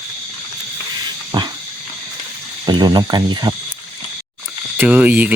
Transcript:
ไปลุ้นนำกันอีกครับ เจออีก